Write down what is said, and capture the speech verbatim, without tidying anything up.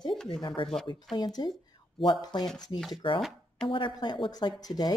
Remembered what we planted, what plants need to grow, and what our plant looks like today.